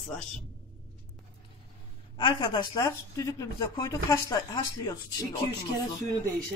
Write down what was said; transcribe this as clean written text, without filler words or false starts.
Var. Arkadaşlar düdüklümüze koyduk, haşlıyoruz şimdi 2-3 kere suyunu değişir.